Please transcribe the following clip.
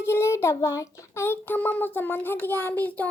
Dergileri de var. Ay tamam o zaman hadi gel biz de.